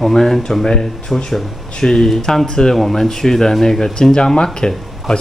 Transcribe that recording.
我们准备出去了，去上次我们去的那个金江 Market，好。